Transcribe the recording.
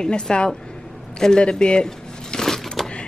This out a little bit.